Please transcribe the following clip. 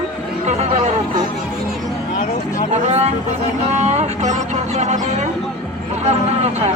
টোটো গ্যালারিতে। এবং বিভিন্ন স্টলে চলছে আমাদের।